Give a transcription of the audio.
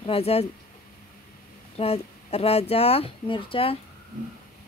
Raja mircha.